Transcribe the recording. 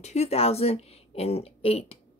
2008.